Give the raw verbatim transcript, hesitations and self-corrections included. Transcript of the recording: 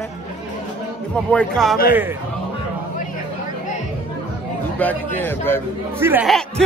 This my boy ComEd. We back again, baby. See the hat too.